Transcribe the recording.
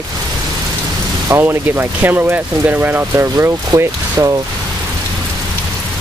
I don't want to get my camera wet, so I'm gonna run out there real quick. So.